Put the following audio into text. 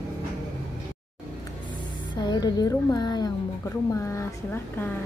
Saya udah di rumah, yang mau ke rumah silahkan.